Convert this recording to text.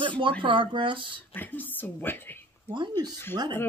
Bit more progress. I'm sweating. Why are you sweating?